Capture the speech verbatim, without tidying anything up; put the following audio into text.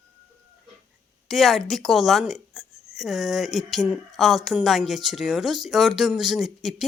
Diğer dik olan e, ipin altından geçiriyoruz. Ördüğümüzün ipin.